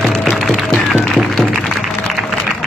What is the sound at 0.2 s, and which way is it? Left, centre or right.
Music, centre.